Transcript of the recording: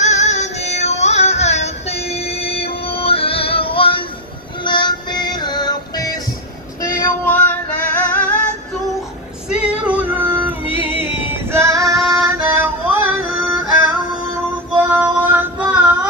وأقيموا الوزن بالقسط ولا تخسروا الميزان والأرض وضعها.